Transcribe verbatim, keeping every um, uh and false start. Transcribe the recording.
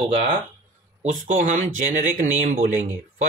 होगा उसको हम जेनेरिक नेम बोलेंगे। फॉर।